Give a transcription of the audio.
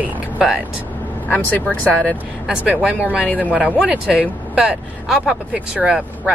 But I'm super excited. I spent way more money than what I wanted to, but I'll pop a picture up right.